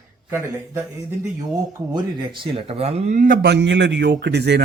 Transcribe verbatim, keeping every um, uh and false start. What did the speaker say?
കണ്ടില്ലേ? ഇത് ഇതിന്റെ യോക്ക് ഒരു രക്ഷയില്ല കേട്ടോ. നല്ല ഭംഗിയുള്ള ഒരു യോക്ക് ഡിസൈൻ.